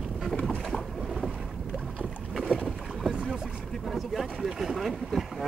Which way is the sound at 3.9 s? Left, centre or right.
Centre.